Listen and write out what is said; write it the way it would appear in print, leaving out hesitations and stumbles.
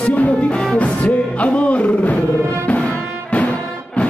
Gotitas de Amor.